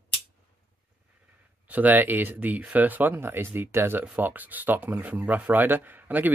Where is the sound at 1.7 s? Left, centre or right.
Right.